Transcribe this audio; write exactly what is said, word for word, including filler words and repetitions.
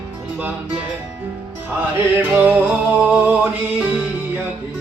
봄밤에 할머니 이야기.